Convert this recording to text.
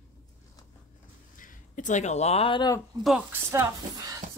It's like a lot of book stuff.